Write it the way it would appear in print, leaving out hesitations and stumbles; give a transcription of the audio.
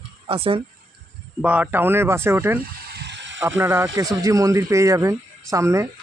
আসেন বা টাউনের বাসে ওঠেন, আপনারা কেশবজি মন্দির পেয়ে যাবেন সামনে।